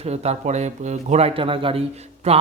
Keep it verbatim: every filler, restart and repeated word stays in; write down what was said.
তারপরে ঘোড়ায় টানা গাড়ি, ট্রাম।